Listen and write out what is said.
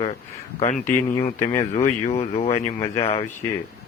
Continue તમે જોજો, જોવાની મજા આવશે.